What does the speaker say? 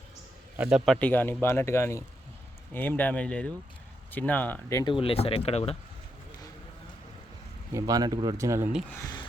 అడ్డపట్టి కానీ బానెట్ కానీ ఏం డ్యామేజ్ లేదు. చిన్న డెంట్ కూడా లేదు సార్ ఎక్కడ కూడా. ఈ బానెట్ కూడా ఒరిజినల్ ఉంది.